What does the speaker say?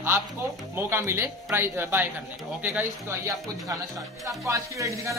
आपको मौका मिले प्राइस बाय करने का। ओके गाइस, तो आइए आपको दिखाना स्टार्ट, आपको आज की वैरायटी दिखाना।